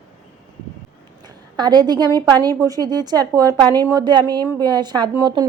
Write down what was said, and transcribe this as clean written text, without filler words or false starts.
আর এদিকে আমি পানি বসিয়ে দিয়েছি, আর পানির মধ্যে আমি স্বাদ মতন।